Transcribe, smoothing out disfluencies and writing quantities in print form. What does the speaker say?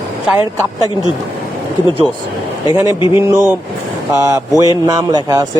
চায়ের কাপটা কিন্তু জোস। এখানে বিভিন্ন বইয়ের নাম লেখা আছে।